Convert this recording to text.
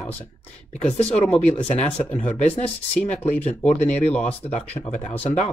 Because this automobile is an asset in her business, Seema claims an ordinary loss deduction of $1,000.